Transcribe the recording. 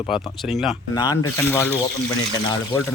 பார்த்தோம். சரிங்களா? நான் return valve open பண்ணிட்டேன். 4 போல்ட்.